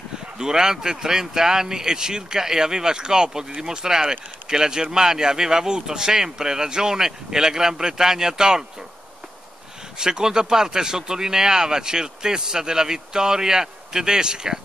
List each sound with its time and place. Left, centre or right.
0.4 s speech: centre
9.9 s speech: centre